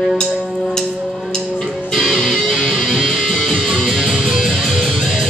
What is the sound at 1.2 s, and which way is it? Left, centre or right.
Music, centre.